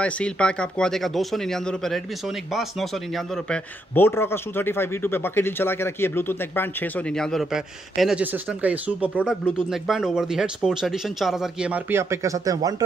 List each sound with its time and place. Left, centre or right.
0.0 s speech: centre